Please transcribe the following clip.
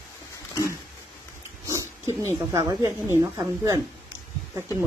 คลิปนี้ก็ฝากไว้เพียงแค่นี้เนาะค่ะเพื่อนๆถ้ากินหมด